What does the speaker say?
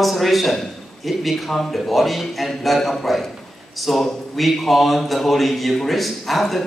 Consecration, it becomes the body and blood of Christ. So we call the Holy Eucharist after.